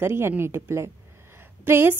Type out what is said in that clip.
यांनी टिपलंय. प्रेयसी.